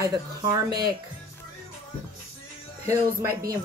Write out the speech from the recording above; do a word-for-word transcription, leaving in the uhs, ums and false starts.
The karmic pills might be involved.